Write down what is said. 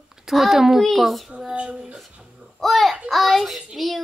Кто там упал? Ой,